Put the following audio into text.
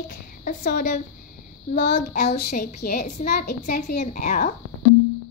A sort of long L shape here. It's not exactly an L.